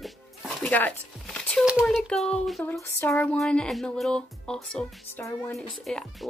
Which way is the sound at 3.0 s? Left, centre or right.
Left.